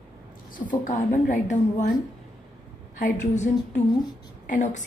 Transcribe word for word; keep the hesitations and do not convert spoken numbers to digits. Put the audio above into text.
So for carbon, write down one, hydrogen two, and oxygen.